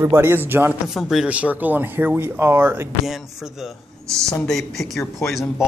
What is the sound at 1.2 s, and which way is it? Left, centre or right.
A man's voice, centre.